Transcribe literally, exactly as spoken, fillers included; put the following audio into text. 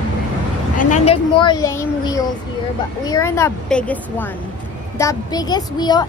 And then there's more lame wheels here, but we are in the biggest one. The biggest wheel.